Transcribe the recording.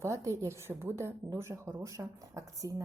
Якщо буде дуже хороша акційна.